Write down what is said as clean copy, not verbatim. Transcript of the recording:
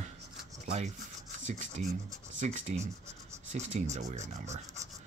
Life, 16, 16. 16 is a weird number.